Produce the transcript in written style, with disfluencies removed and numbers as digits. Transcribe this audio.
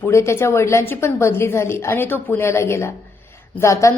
पुढे त्याच्या वडिलांची पण बदली झाली आणि तो पुण्याला गेला. जाताना.